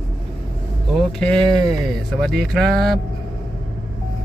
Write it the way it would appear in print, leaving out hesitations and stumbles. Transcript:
โอเค สวัสดีครับ